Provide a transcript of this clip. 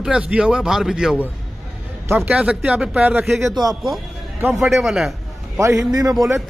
Footrest दिया हुआ है, बाहर भी दिया हुआ है, तो आप कह सकते हैं यहाँ पे पैर रखेंगे तो आपको कंफर्टेबल है। भाई हिंदी में बोले।